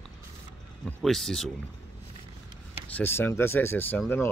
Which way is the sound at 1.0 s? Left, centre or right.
Centre.